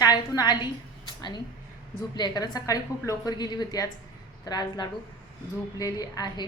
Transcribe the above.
शाळेतून आली आणि झोपली आहे, कारण सकाळी खूप लवकर गेली होती आज. तर आज लाडू झोपलेली आहे.